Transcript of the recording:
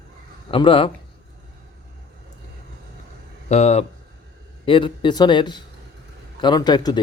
আমরা এর পেছনের কারণটা একটু দেখি।